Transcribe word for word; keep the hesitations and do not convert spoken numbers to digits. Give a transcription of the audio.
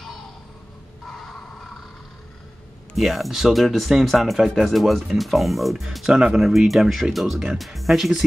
Yeah, so they're the same sound effect as it was in phone mode. So I'm not gonna re-demonstrate those again. As you can see,